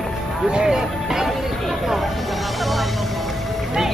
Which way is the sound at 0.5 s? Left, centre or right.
Centre.